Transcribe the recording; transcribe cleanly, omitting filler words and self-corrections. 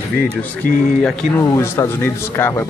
Vídeos que aqui nos Estados Unidos carro é